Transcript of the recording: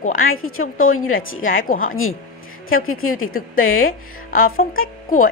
Của ai khi trông tôi như là chị gái của họ nhỉ? Theo QQ thì thực tế phong cách của